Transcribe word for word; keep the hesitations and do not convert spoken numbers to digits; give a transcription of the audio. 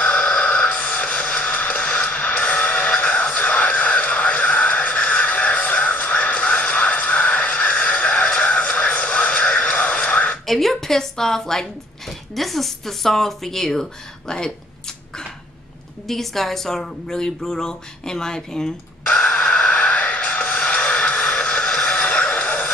If you're pissed off, like, this is the song for you. Like, these guys are really brutal, in my opinion.